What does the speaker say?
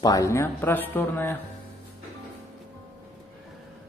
Спальня просторная.